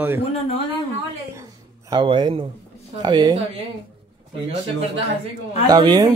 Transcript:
Uno no, dijo. No, le dijo. Ah, bueno. Está bien. Está bien. Porque no te perdás así como. Está bien.